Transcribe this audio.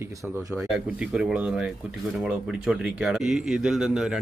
എനിക്ക് സന്തോഷമായി. കുറ്റിക്കുരുമുളക് പിടിച്ചോണ്ടിരിക്കുകയാണ്. ഇതിൽ നിന്ന്.